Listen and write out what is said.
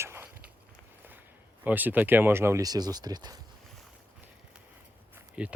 Ось і таке можна в лісі зустріти. І